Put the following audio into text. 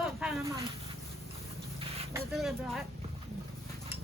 ค่าน้ำมัน เราจะเรียบร้อย